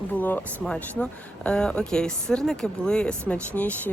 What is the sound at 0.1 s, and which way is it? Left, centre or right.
Speech, centre.